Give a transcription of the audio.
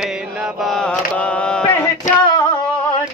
न बाबा। पहचान।